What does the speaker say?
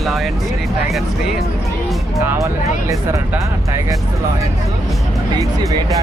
లయన్స్ని, టైగర్స్ని కావాలని వదిలేస్తారంట. Tigers, Lions, deers.